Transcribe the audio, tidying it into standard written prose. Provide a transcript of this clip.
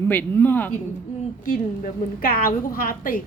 เหม็นมาก กลิ่นแบบเหมือนกาวแล้วก็พลาสติก